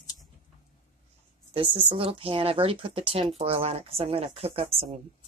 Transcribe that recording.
This is a little pan. I've already put the tin foil on it because I'm going to cook up some